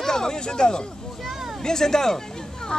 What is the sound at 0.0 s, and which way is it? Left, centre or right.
Speech, centre.